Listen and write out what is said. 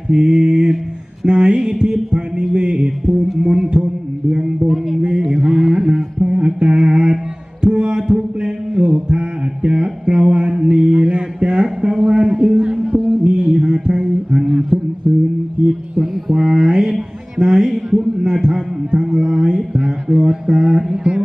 เหตุ ในทิพนิเวศภูมิมณฑลเบื้องบนเวหานะภาอากาศ ทั่วทุกแหล่งโลกธาตุจักรวาลนี้และจักรวาลอื่น ผู้มีหทัยอันชุ่มชื่นคิดขวนขวาย ในคุณธรรมทั้งหลายตลอดกาล ข